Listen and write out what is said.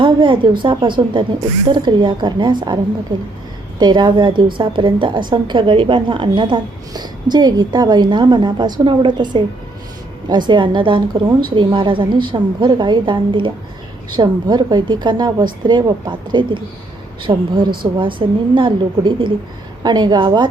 10व्या दिवसापासून त्यांनी उत्तरक्रिया करण्यास आरंभ केला. 13व्या दिवसापर्यंत असंख्य गरिबांना अन्नदान, जे गीताबाईंना मनापासून आवडत असे, असे अन्नदान करून श्री महाराजांनी 100 गायी दान दिल्या, 100 वैदिकांना वस्त्रे व पात्रे दिली, 100 सुवासिनींना लुगडी दिली आणि गावात.